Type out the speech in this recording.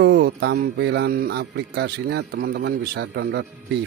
Tampilan aplikasinya teman-teman bisa download di